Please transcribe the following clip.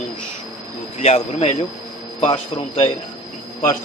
O telhado vermelho, faz fronteira.